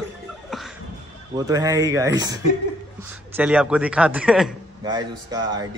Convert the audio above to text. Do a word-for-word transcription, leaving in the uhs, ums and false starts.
वो तो है ही गाइस। चलिए आपको दिखाते हैं। गाइस उसका आईडी।